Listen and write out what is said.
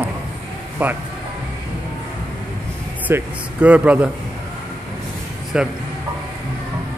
5, 6. Good, brother. 7.